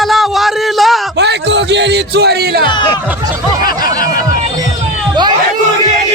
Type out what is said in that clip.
वारीला. बायको गेली चोरीला, बायको गेली.